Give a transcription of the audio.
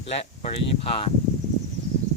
และปรินิพพาน